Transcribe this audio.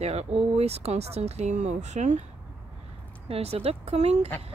They are always constantly in motion. There's a dog coming.